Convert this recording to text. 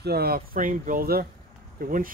Framebuilder, the winch.